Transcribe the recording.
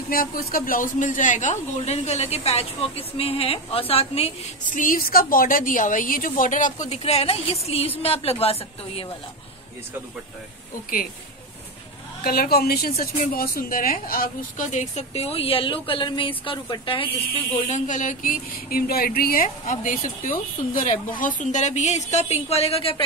में आपको इसका ब्लाउज मिल जाएगा, गोल्डन कलर के पैच वर्क इसमें है और साथ में स्लीव्स का बॉर्डर दिया हुआ है। ये जो बॉर्डर आपको दिख रहा है ना, ये स्लीव्स में आप लगवा सकते हो ये वाला। ये इसका दुपट्टा है। Okay, colour combination सच में बहुत सुंदर है, आप उसका देख सकते हो। येलो कलर में इसका दुपट्टा है जिसपे गोल्डन कलर की एम्ब्रॉयडरी है, आप देख सकते हो। सुंदर है, बहुत सुंदर है भैया। इसका पिंक वाले का क्या प्राइस?